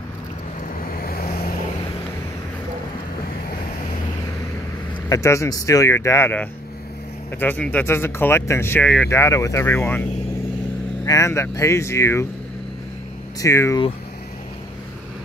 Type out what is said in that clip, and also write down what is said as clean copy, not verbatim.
That doesn't steal your data. That doesn't collect and share your data with everyone, and that pays you to